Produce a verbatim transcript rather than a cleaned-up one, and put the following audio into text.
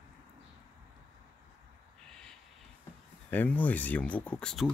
Hey Mäusi, und wo guckst du?